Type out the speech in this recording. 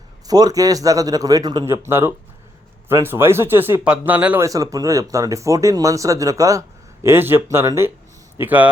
4 kgs దాకా దీని యొక్క వెయిట్ ఉంటుందని చెప్తున్నారు. ఫ్రెండ్స్, వయసు వచ్చేసి 14 నెలల వయసులో పుంజుగా చెప్తున్నారండి. 14 మంత్స్గా దీని యొక్క ఏజ్ చెప్తున్నారండి. ఇక.